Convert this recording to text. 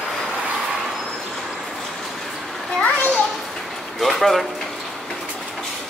Go with brother.